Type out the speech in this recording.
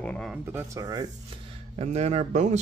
Going on, but that's all right. And then our bonus